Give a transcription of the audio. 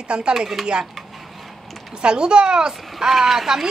Tanta alegría. Saludos a Camila.